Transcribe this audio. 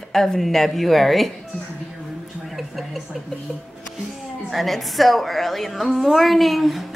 Of February. And it's so early in the morning.